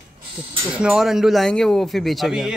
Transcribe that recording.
तो उसमें और अंडू लाएंगे, वो फिर बेचेंगे।